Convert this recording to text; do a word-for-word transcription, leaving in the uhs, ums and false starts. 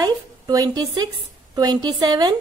Twenty six, twenty seven.